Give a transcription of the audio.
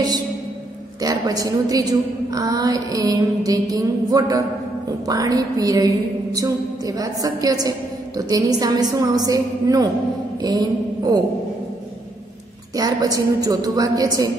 ત્યાર પછીનું ત્રીજું, I am drinking water. હું પાણી પી રહ્યું છું, તે વાત શક્ય છે, તો તેની સામે શું આવશે? નો, NO. ત્યાર પછીનું ચોથું વાક્ય છે.